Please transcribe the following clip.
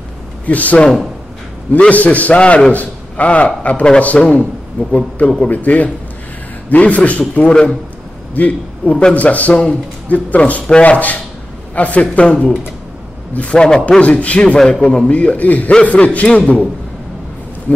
Que são necessárias à aprovação pelo comitê, de infraestrutura, de urbanização, de transporte, afetando de forma positiva a economia e refletindo.